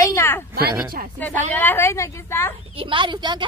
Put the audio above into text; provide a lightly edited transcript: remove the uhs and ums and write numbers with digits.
Reina. Va, bicha, se salió la reina, aquí está. Y Mario, usted aunque